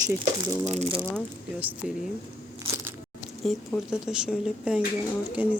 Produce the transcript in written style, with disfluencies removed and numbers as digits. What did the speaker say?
Şekilde olanı da var. Göstereyim. Evet, burada da şöyle penguen organize.